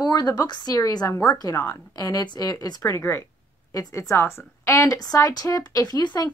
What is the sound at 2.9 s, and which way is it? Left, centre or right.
A woman's voice, left.